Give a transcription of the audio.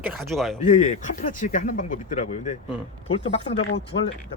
가져가요. 예예, 캄프라치 이렇게 하는 방법 있더라고요. 근데 볼트 막상 저거 구할래.